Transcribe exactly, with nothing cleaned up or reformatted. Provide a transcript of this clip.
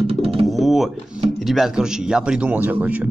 Во. Ребят, короче, я придумал все, короче.